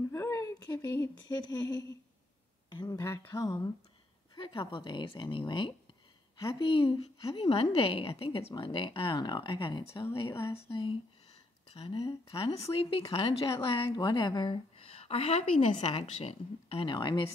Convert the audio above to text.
For Kippy today and back home for a couple days anyway. Happy, happy Monday. I think it's Monday. I don't know. I got in so late last night. Kinda sleepy, kinda jet lagged, whatever. Our happiness action. I know I missed.